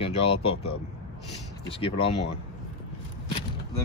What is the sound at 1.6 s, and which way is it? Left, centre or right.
Speech, centre.